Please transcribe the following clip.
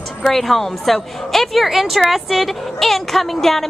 Great home. So if you're interested in coming down and